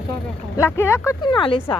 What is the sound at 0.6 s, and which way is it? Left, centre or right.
Speech, centre.